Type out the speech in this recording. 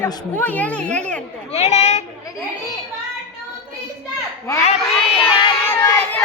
ಹ್ಞೂ, ಹೇಳಿ ಹೇಳಿ ಅಂತ. ಹೇಳೆ.